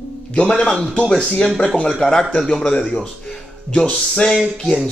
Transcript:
Yo me le mantuve siempre con el carácter de hombre de Dios. Yo sé quién